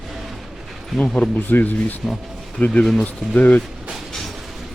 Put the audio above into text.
Ну, гарбузи, звісно, 3,99.